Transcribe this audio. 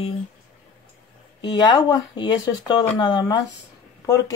Y agua, y eso es todo nada más, porque